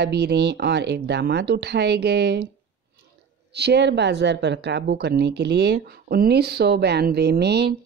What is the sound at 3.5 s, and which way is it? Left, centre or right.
A woman's voice, right.